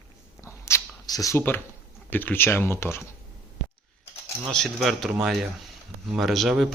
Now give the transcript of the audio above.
Все супер. Підключаємо мотор. Наш інвертор має мережевий.